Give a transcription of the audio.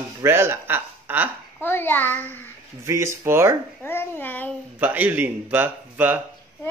Umbrella. A, A. Hola. V is for violin. V, V.